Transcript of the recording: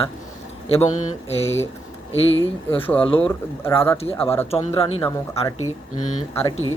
এবং এই লোর রাজাটি আবার চন্দ্রানী নামক আরেকটি।